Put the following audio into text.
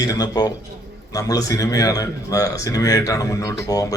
ഇരുന്നപ്പോ നമ്മൾ സിനിമയായിട്ടാണ് മുന്നോട്ട് പോകാൻ.